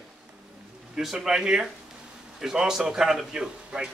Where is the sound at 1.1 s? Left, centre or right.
Centre.